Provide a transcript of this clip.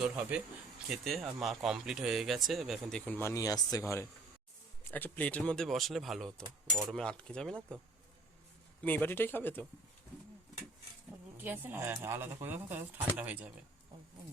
হবে খেতে। আর মা কমপ্লিট হয়ে গেছে, এখন দেখুন মা নিয়ে আসছে ঘরে। একটা প্লেটের মধ্যে বসালে ভালো হতো, গরমে আটকে যাবে না তো। তুমি এই বাটিটাই খাবে তো? রুটি আছে না? হ্যাঁ হ্যাঁ, আলাদা করে রাখো, তাহলে ঠান্ডা হয়ে যাবে। অল্প।